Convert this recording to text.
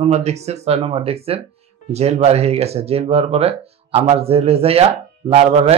নম্বর ডিস্কের 6 নম্বর ডিস্কের জেল বার হয়ে গেছে। জেল বার পরে আমার জেলে যাইয়া নার্ভারে।